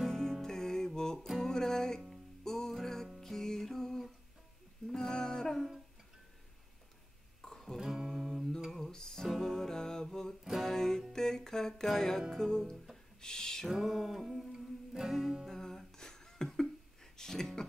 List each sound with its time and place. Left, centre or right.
0.1 s music: centre
7.4 s music: centre
7.8 s music: centre
8.7 s music: centre
13.7 s music: centre
15.4 s a sound: centre